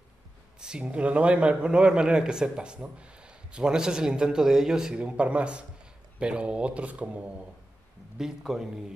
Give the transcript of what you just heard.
No va a haber manera que sepas, ¿no? Entonces, bueno, ese es el intento de ellos y de un par más, pero otros como Bitcoin.